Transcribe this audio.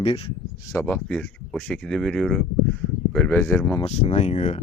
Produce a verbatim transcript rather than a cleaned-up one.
Bir, sabah bir. O şekilde veriyorum. Gölbezlerin mamasından yiyor.